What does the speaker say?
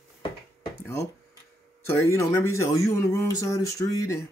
You know? So, you know, remember he said, oh, you on the wrong side of the street. And